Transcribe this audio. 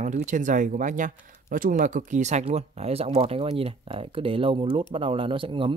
Thứ trên giày của bác nhá. Nói chung là cực kỳ sạch luôn. Đấy, dạng bọt này các bác nhìn này. Đấy, cứ để lâu một lúc bắt đầu là nó sẽ ngấm.